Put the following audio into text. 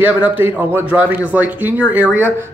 You have an update on what driving is like in your area,